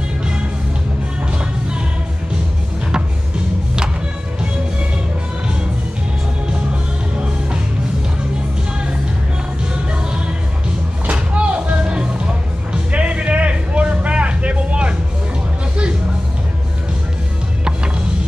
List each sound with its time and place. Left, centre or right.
6.5 s music: right
11.1 s music: right